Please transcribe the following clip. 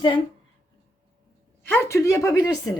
Her türlü yapabilirsiniz.